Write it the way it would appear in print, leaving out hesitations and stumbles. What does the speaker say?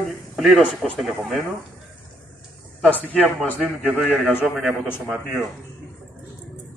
Πλήρως υποστελεχωμένο. Τα στοιχεία που μας δίνουν και εδώ οι εργαζόμενοι από το σωματείο.